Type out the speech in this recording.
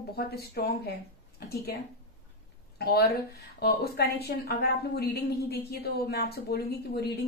बहुत स्ट्रांग है, ठीक है। और उस कनेक्शन, अगर आपने वो रीडिंग नहीं देखी है तो मैं आपसे बोलूंगी कि वो रीडिंग